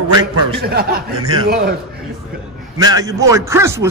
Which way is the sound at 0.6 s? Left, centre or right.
Right.